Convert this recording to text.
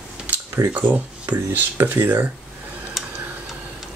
Pretty cool, pretty spiffy there.